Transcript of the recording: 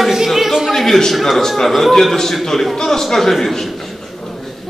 Хто мені віршика розкаже? От дідусі Толі, хто розкаже віршика?